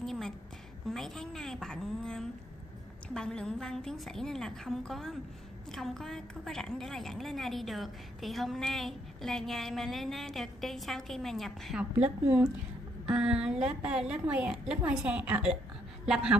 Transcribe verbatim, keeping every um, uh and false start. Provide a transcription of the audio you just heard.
Nhưng mà mấy tháng nay bận bận luận văn tiến sĩ nên là không có không có có, có rảnh để là dẫn Lena đi được. Thì hôm nay là ngày mà Lena được đi sau khi mà nhập học lớp à, lớp lớp ngôi lớp ngôi xe à, lập học.